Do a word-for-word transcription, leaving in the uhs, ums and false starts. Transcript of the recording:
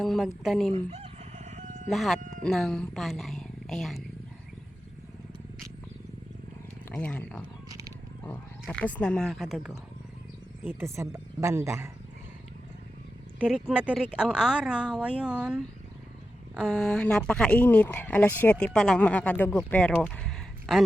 Magtanim lahat ng palay. Ayan. Ayan, oh. Oh, tapos na mga kadugo. Dito sa banda. Tirik na tirik ang araw, ayun. Ah, napakainit. Alas siyete pa lang mga kadugo, pero